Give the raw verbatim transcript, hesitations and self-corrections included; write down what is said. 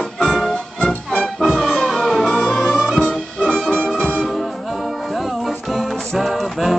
Auf dieser Welt.